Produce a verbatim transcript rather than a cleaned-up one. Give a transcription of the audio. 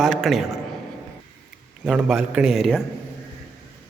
ബാൽക്കണിയാണ്. ഇതാണ് balcony area.